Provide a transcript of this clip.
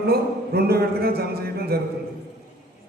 రెండో విడతగా జమ చేయడం జరుగుతుంది.